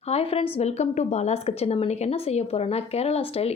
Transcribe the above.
Hi friends, welcome to Bala's kitchen. நம்ம இன்றைக்கி என்ன செய்ய போகிறோன்னா கேரளா ஸ்டைல்.